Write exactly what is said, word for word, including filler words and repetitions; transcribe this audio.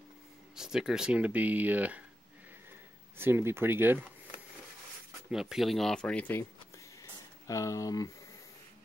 Stickers seem to be uh, seem to be pretty good. Not peeling off or anything. Um,